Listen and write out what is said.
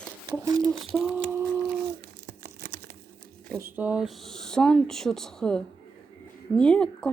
Baxın dostlar. Dostlar, Sancho çıxı. Niyə?